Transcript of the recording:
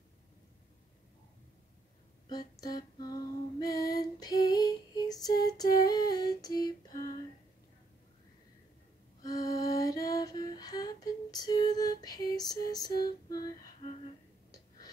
But that moment peace it did depart. Whatever happened to the pieces of my heart?